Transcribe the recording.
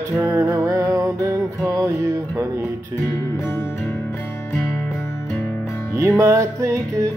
Turn around and call you honey too. You might think it.